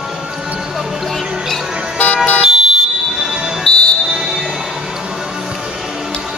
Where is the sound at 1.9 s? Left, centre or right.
Left.